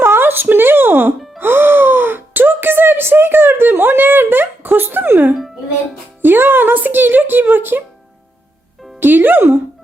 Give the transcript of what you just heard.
Ağaç mı ne o? Çok güzel bir şey gördüm. O nerede? Kostüm mü? Evet. Ya nasıl giyiliyor? Giy bakayım. Giyiliyor mu?